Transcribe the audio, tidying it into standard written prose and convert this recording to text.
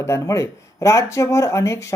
पदांमुळे राज्यभर अनेक.